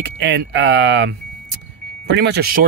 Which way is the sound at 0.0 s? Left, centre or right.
Right.